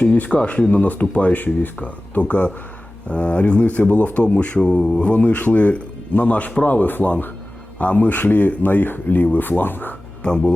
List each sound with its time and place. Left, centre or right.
0.0 s speech: left
10.2 s speech: centre